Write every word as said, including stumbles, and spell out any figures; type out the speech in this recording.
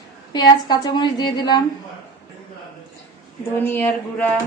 পেঁয়াজ কাঁচামরিচ দিয়ে দিলাম, ধনিয়ার গুঁড়া।